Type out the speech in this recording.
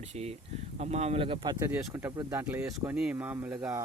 మామూలుగా పచ్చడి చేసుకునేటప్పుడు దాంట్లో వేసుకొని మామూలుగా.